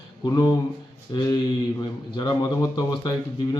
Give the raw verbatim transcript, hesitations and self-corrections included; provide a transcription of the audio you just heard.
কোনো এই যারা মদমত্ত অবস্থায় বিভিন্ন।